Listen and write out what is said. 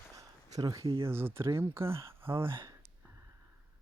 Трохи є затримка, але.